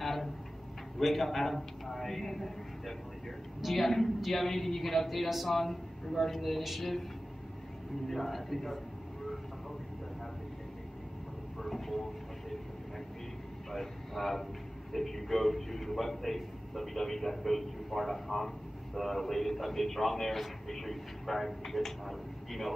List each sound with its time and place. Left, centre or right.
0.0 s a sound: centre
0.9 s a man's voice: centre
3.6 s a man's voice: centre
8.1 s a man's voice: centre
11.6 s vehicle: centre
13.7 s a man's voice: centre